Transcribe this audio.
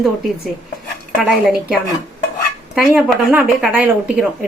ஒட்டிடுச்சு கடாயில் நிற்காம. தனியாக போட்டோம்னா அப்படியே கடாயில் ஒட்டிக்கிறோம்.